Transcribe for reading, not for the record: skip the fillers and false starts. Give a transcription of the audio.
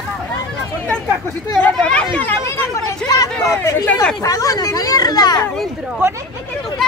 Soltá el casco si estoy hablando. ¡No la nena con el casco! ¡Cagón de mierda! Con este es tu